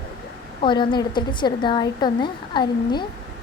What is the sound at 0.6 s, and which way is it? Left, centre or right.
A woman's voice, left.